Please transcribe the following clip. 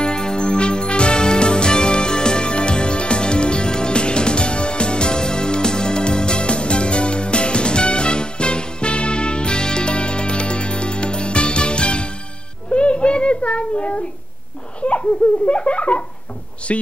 He did it on you. See.